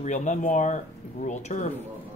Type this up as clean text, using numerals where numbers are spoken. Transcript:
Surreal Memoir, Gruul Turf.